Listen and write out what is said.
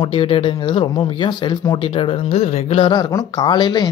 மோட்டிவேட்டடுங்கிறது ரொம்ப முக்கியம். செல்ஃப் மோட்டிவேட்டடுங்கிறது ரெகுலராக இருக்கணும். காலையில்.